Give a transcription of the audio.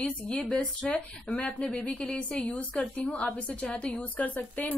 ये बेस्ट है, मैं अपने बेबी के लिए इसे यूज करती हूँ, आप इसे चाहे तो यूज कर सकते हैं।